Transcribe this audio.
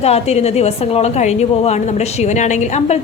കാത്തിരുന്ന ദിവസങ്ങളോളം കഴിഞ്ഞു പോവാണ്. നമ്മുടെ ശിവനാണെങ്കിൽ അമ്പലത്തിൽ.